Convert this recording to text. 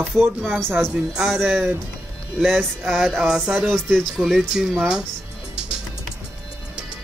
Fold marks has been added. Let's add our saddle stitch collating marks.